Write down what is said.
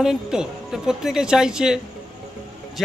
তো প্রত্যেকে চাইছে।